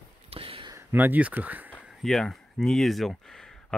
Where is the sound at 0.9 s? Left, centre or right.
Right.